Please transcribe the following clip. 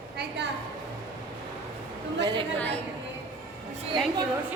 ಆಯ್ತಾ? ತುಂಬ ಚೆನ್ನಾಗಿದೆ. ಖುಷಿ. Thank you.